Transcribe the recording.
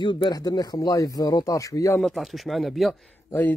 البارح درنا لكم live retard شوية، ما طلعتوش معنا bien.